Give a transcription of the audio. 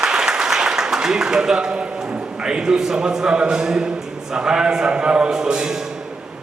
ఈ గత 5 సంవత్సరాల నుండి సహాయ సహకారాలతోని.